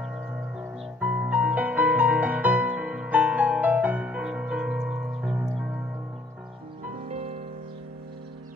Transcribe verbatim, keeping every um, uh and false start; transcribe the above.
(no speech)